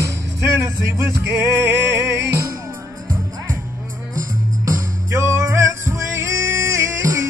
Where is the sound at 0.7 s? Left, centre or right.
Right.